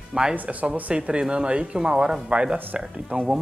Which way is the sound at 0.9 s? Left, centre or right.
Right.